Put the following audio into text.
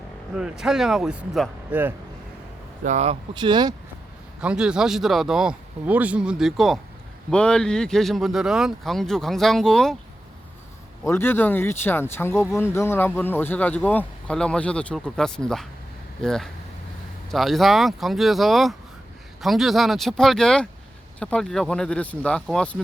촬영하고 있습니다. 예. 자, 혹시 광주에 사시더라도 모르신 분도 있고 멀리 계신 분들은 광주 광산구 월계동에 위치한 장고분 등을 한번 오셔가지고 관람하셔도 좋을 것 같습니다. 예. 자, 이상 광주에 사는 최팔개가 보내드렸습니다. 고맙습니다.